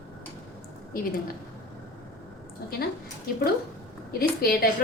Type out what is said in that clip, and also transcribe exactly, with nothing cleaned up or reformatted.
ఈ విధంగా, ఓకేనా? ఇప్పుడు ఇది స్క్వేర్ టైప్లో.